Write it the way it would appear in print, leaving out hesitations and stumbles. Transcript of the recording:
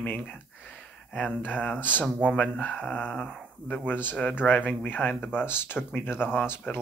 And some woman that was driving behind the bus took me to the hospital.